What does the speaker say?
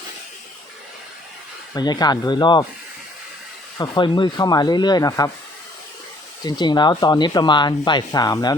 บรรยากาศโดยรอบ ค่อยๆมืดเข้ามาเรื่อยๆนะครับ จริงๆแล้วตอนนี้ประมาณบ่าย 3แล้ว